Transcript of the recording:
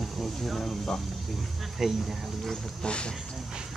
ភ័យណាស់លឿនទៅ។